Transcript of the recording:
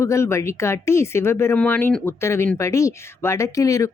வழிகாட்டி சிவபெருமானின் உத்தரவின்படி வடக்கில் இருக்கும்.